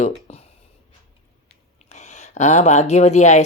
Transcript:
ആ ഭാഗ്യവതിയായ.